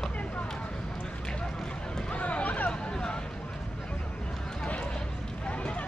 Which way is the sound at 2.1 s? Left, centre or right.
Left.